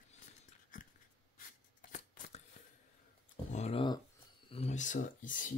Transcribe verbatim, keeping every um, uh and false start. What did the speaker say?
Voilà, on met ça ici.